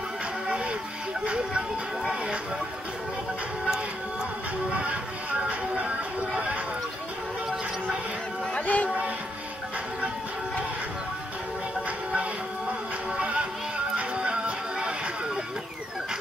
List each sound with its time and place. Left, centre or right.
1.2 s music: right
5.4 s speech: right
8.5 s speech: left
13.2 s music: right